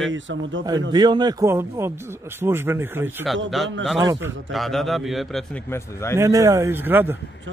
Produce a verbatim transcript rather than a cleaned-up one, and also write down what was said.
I samodoprinos. A je bio neko od, od službenih lica? Kad? Da, danas? Da, da, da, bio je predsednik mesne zajednice. Ne, ne, a iz grada.